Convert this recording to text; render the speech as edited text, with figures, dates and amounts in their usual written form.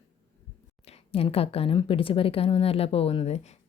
ഞാൻ കക്കാനും പിടിച്ചു പറിക്കാനും ഒന്നുമല്ല പോകുന്നത്.